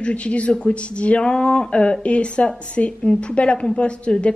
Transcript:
J'utilise au quotidien et ça c'est une poubelle à compost.